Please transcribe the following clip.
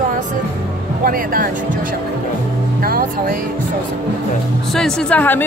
是外面的大人去救小朋友，然后才会受伤。对，所以是在还没。